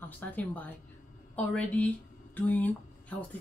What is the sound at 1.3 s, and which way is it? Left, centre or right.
Speech, centre.